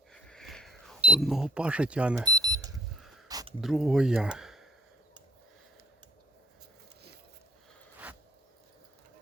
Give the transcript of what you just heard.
Одного Паша тяне, другого я.